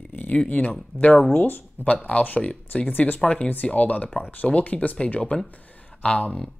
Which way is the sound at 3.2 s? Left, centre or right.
Left.